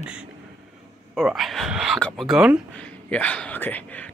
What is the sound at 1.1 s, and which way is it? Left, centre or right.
Speech, centre.